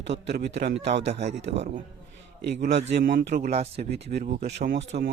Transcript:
তত্ত্বের ভিতরে আমি তাও দেখাই দিতে পারবো। এগুলা যে মন্ত্রগুলো আছে পৃথিবীর বুকে, সমস্ত।